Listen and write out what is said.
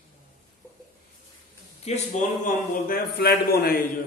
किस बोन को हम बोलते हैं फ्लैट बोन है ये जो।